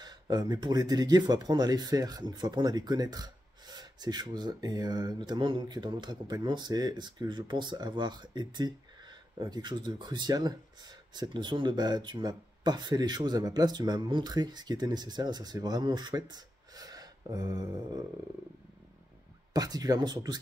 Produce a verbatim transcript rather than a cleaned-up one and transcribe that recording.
Euh, mais pour les déléguer, il faut apprendre à les faire, donc il faut apprendre à les connaître, ces choses. Et euh, notamment donc dans notre accompagnement, c'est ce que je pense avoir été euh, quelque chose de crucial, cette notion de bah tu m'as pas fait les choses à ma place, tu m'as montré ce qui était nécessaire, et ça c'est vraiment chouette. Euh, particulièrement sur tout ce